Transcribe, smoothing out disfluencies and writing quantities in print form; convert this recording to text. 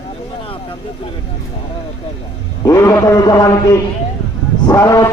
ఈ జత యజమానికి.